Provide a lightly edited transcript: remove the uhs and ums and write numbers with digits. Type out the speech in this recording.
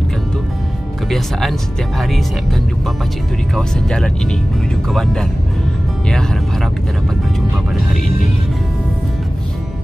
Kan tu kebiasaan setiap hari saya akan jumpa pakcik tu di kawasan jalan ini menuju ke bandar. Ya, harap-harap kita dapat berjumpa pada hari ini.